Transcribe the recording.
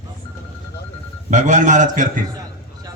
भगवान महाराज करतील.